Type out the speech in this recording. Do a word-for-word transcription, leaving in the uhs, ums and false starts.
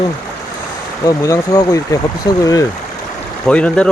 어, 문양석하고 이렇게 호피석을 보이는 대로.